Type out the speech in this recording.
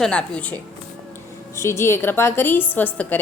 આપ્યું છે. શ્રીજીએ કૃપા કરી સ્વસ્થ કર્યા.